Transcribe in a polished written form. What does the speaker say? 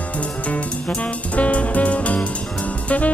(no speech)